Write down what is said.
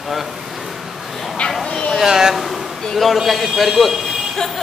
Yeah. You know, look at this, very good.